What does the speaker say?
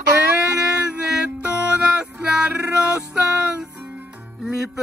Eres de todas las rosas mi.